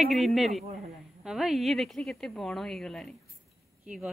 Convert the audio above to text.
Greenery. ହଁ ବା, ଇଏ ଦେଖିଲେ କେତେ ବଣ ହେଇଗଲାଣି କି।